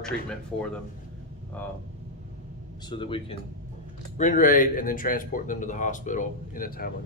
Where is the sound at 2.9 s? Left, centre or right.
Centre.